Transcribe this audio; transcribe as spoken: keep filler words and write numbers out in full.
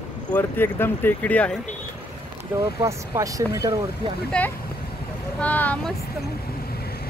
वरती एकदम टेकडी आहे, जवळपास पाचशे मीटर वरती आहे. कुठे? हा, मस्त मस्त.